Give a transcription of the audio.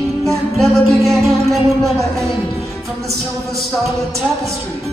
That never began and will never end, from the silver starlit tapestry.